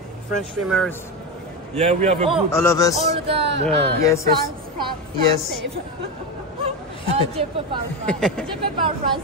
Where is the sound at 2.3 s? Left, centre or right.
Centre.